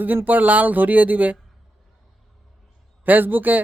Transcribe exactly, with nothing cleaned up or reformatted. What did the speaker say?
দুদিন পর লাল ধরিয়ে দিবে। ফেসবুকে।